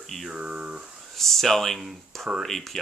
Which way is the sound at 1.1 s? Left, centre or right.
Centre.